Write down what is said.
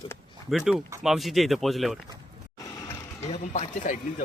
भेटू मावशीच्या इथं पोहोचल्यावर. हे आपण पाचच्या साईडने जाऊ.